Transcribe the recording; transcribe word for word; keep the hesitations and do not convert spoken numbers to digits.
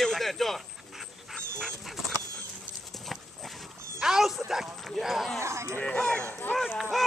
With that dog. Aus attack. Yeah. Yeah.